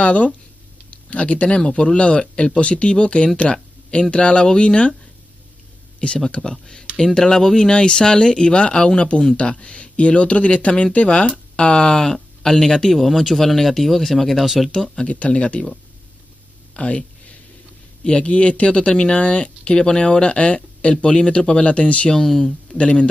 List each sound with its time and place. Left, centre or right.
0.0 s speech: left
3.3 s a sound: left
4.1 s speech: left
5.9 s speech: left
12.9 s speech: centre
14.4 s speech: centre
14.7 s speech: centre
15.0 s speech: left
16.7 s a sound: left
18.0 s speech: left
22.1 s speech: centre
22.8 s speech: left